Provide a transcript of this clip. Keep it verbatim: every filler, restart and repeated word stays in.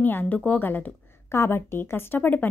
అందుకోగలదు. కాబట్టి కష్టపడి పని.